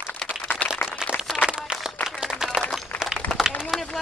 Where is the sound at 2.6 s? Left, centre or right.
Centre.